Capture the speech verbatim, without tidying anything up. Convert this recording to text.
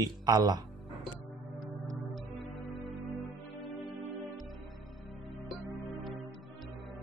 Allah.